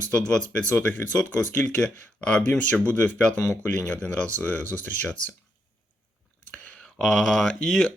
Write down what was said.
125%, оскільки BIM ще буде в п'ятому коліні один раз зустрічатися. І